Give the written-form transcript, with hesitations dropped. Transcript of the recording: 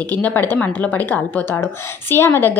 కింద పడితే మంటలో పడి కాలిపోతాడు. సియామ దగ్గర.